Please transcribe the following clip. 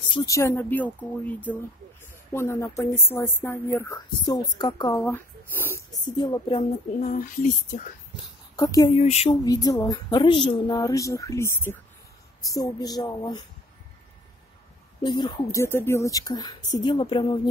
Случайно белку увидела. Вон она понеслась наверх, все ускакала. Сидела прямо на листьях. Как я ее еще увидела? Рыжую на рыжих листьях. Все убежала. Наверху где-то белочка сидела прямо в